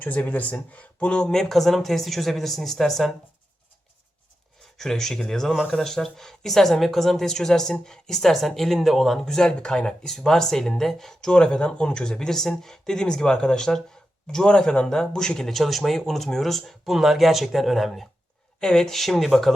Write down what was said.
Çözebilirsin. Bunu MEB kazanım testi çözebilirsin istersen. Şuraya şu şekilde yazalım arkadaşlar. İstersen MEB kazanım testi çözersin. İstersen elinde olan güzel bir kaynak varsa elinde coğrafyadan onu çözebilirsin. Dediğimiz gibi arkadaşlar, coğrafyadan da bu şekilde çalışmayı unutmuyoruz. Bunlar gerçekten önemli. Evet, şimdi bakalım.